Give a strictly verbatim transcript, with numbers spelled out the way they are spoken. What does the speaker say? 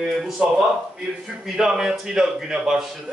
Bu sabah bir tüp mide ameliyatıyla güne başladı.